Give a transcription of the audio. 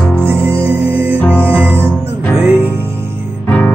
Something in the way.